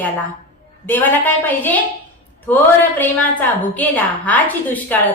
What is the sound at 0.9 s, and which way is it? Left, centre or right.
A woman's voice, centre.